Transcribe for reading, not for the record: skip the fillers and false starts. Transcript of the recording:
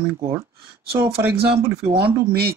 Code. So for example, if you want to make